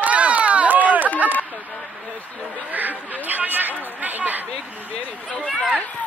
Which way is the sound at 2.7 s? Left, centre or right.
Right.